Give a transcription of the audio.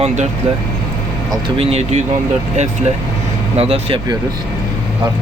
14 ile 6714 F ile nadas yapıyoruz.